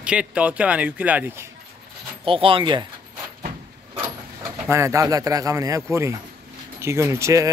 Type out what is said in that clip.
Ketdi aka, mana yukladik. Qo'qonga. Mana davlat raqamini ham ko'ring. Kelgunicha.